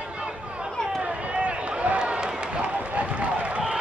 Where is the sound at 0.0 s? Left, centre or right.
Right.